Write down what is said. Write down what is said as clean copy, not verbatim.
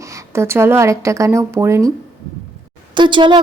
তো চলো আরেকটা কানেও পরে নিই। তো চলো।